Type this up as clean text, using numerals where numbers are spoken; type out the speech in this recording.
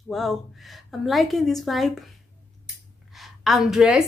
Wow, I'm liking this vibe. I'm dressed.